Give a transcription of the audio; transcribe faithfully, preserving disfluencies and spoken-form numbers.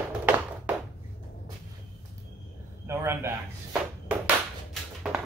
No run backs.